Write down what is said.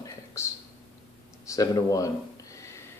Hicks. 7-1.